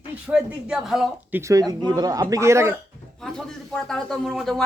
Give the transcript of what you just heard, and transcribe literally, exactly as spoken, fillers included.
টিকসইয়ের দিক দিয়ে ভালো। টিকসই দিক দিয়ে ভালো। আপনি কি এর আগে পাথর যদি পড়ে তাহলে তো মনে করো।